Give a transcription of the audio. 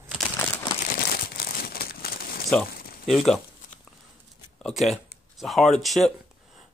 So here we go. Okay, it's a harder chip.